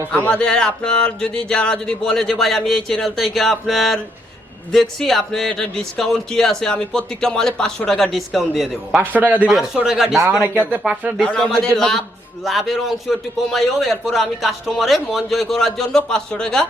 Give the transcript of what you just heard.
আমাদের আপনার যদি যারা যদি বলে যে ভাই আমি এই চ্যানেল থেকে আপনার দেখছি, আপনি এটা ডিসকাউন্ট কি আছে, আমি প্রত্যেকটা মালে 500 টাকা ডিসকাউন্ট দিয়ে দেবো। 500 টাকা দিবেন? 500 টাকা ডিসকাউন্ট। না, অনেক ক্ষেত্রে 500 টাকা ডিসকাউন্টের জন্য লাভের অংশ একটু কমাইও, এরপরে আমি কাস্টমারে মন জয় করার জন্য 500 টাকা।